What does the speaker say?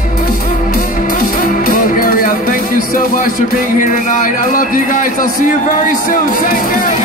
Bulgaria, thank you so much for being here tonight. I love you guys. I'll see you very soon. Take care.